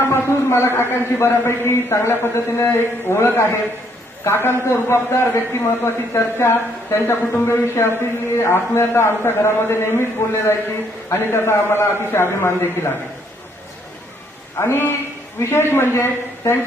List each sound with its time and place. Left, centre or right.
0.0 s a man's voice: left
14.6 s a man's voice: left